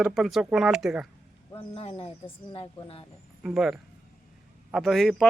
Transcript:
सरपंच कोण आलते का? कोण नाही, नाही तसलं नाही कोण आलं. बरं, आता हे.